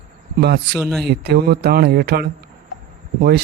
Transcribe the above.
બાંધશો નહીં. તેઓ તાણ હેઠળ હોય.